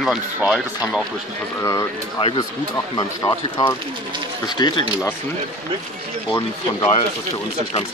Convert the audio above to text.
Einwandfrei, das haben wir auch durch ein eigenes Gutachten beim Statiker bestätigen lassen. Und von daher ist es für uns nicht ganz